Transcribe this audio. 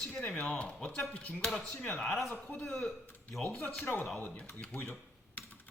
치게 되면 어차피 중괄호 치면 알아서 코드 여기서 치라고 나오거든요. 여기 보이죠?